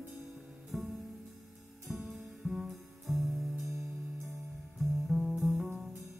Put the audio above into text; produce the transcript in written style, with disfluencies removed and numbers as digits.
(no speech)